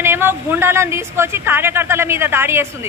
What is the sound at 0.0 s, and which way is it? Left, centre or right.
Speech, centre.